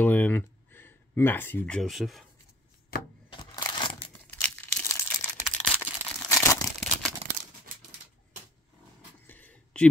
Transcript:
Matthew Joseph. G.